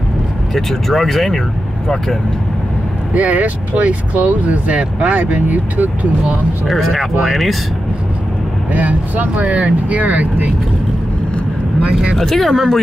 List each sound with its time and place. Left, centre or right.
0.6 s speech: centre
3.2 s speech: right
6.9 s speech: centre
8.7 s speech: right
12.2 s speech: centre